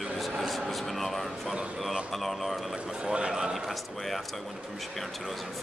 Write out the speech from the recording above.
Was winning All Ireland, All Ireland like my father, and he passed away after I won the Premiership here in 2004.